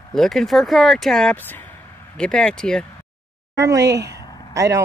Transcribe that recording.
Looking for corktops. Get back to you. Normally, I don't